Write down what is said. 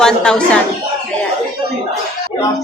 1,000. Ayan.